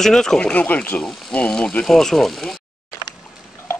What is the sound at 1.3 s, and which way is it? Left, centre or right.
Speech, centre.